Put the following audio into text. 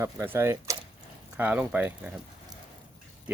ครับก็ใส่ ข่าลงไปนะครับ